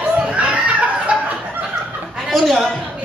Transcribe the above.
Unya,